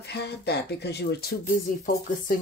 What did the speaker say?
Had that because you were too busy focusing.